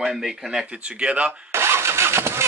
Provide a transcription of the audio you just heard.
When they connect it together.